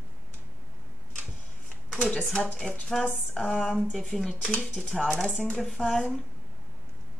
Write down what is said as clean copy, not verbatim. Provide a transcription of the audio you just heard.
Gut, es hat etwas, definitiv, die Taler sind gefallen.